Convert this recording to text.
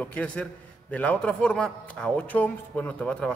Lo quieres hacer de la otra forma, a 8 ohms, bueno, te va a trabajar.